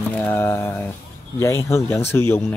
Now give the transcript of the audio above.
Giấy hướng dẫn sử dụng.